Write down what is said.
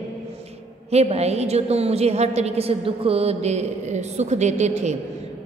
हे भाई, जो तुम मुझे हर तरीके से सुख देते थे।